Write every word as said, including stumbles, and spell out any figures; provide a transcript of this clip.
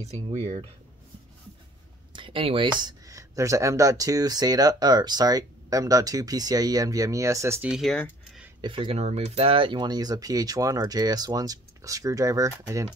Anything weird. Anyways, there's a M dot two SATA, or sorry, M dot two P C I E N V M E S S D here. If you're gonna remove that, you wanna use a P H one or J S one screwdriver. I didn't